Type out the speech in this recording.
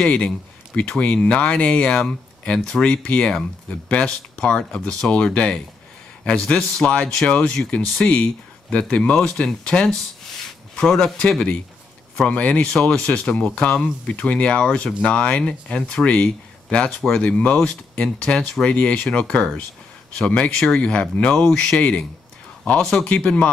Shading between 9 a.m. and 3 p.m., the best part of the solar day. As this slide shows, you can see that the most intense productivity from any solar system will come between the hours of 9 and 3. That's where the most intense radiation occurs. So make sure you have no shading. Also keep in mind